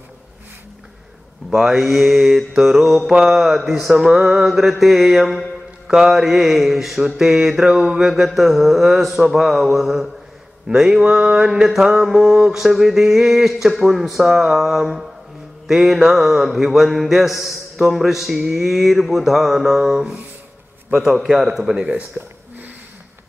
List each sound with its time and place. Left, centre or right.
1.5 s speech: centre
7.0 s mantra: centre
7.8 s speech: centre
10.7 s mantra: centre
12.4 s speech: centre
20.9 s mantra: centre
22.2 s speech: centre